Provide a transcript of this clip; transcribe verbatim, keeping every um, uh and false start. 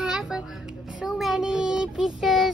I have uh, so many pieces.